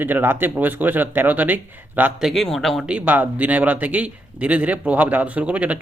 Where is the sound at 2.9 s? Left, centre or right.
Right.